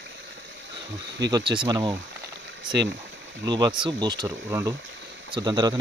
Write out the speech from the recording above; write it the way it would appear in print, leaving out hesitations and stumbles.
Week వచ్చేసి మనము same blue box booster రెండు. సో దాని తర్వాత.